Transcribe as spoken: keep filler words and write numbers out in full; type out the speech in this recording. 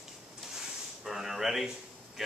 Burner ready.